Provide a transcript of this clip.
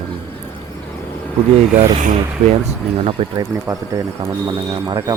புதிய இதாக இருக்கும் எக்ஸ்பீரியன்ஸ். நீங்கள் வேணால் போய் ட்ரை பண்ணி பார்த்துட்டு எனக்கு கமெண்ட் பண்ணுங்கள். மறக்காமல்.